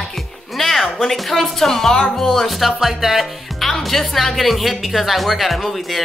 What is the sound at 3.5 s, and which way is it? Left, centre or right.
Speech, centre.